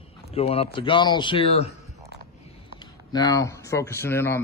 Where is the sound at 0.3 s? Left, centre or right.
Left.